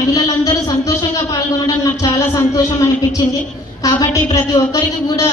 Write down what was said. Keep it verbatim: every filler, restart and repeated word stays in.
మహిళలందరూ సంతోషంగా పాల్గొనడం నాకు చాలా సంతోషం అనిపించింది. కాబట్టి ప్రతి ఒక్కరికి కూడా.